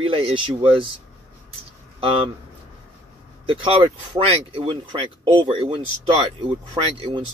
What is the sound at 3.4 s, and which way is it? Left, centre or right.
Speech, right.